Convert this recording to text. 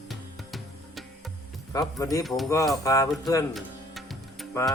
ครับวันนี้ผมก็พาเพื่อนๆมา